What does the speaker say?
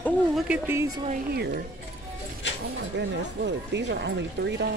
Oh, look at these right here. Oh my goodness, look, these are only $3.